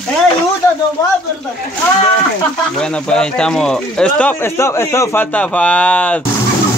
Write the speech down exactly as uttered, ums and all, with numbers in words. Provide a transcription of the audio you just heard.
¡Ey, una nomás, ¿verdad? Bueno, pues ahí estamos. Stop, stop, stop, falta, falta.